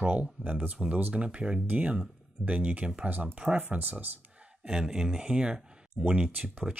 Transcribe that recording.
Then this window is going to appear again. Then you can press on Preferences, and in here we need to put a